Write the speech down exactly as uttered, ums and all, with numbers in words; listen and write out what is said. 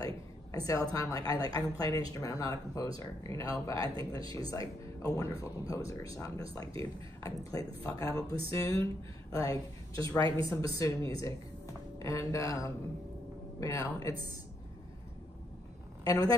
Like I say all the time, like I like I can play an instrument. I'm not a composer, you know, but I think that she's like a wonderful composer. So I'm just like, dude, I can play the fuck out of a bassoon. Like, just write me some bassoon music. And, um, you know, it's, and with